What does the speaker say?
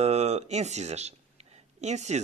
Incisor. Incisor.